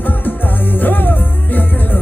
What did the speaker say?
ได้